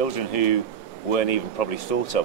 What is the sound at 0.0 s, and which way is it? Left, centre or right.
Speech, left.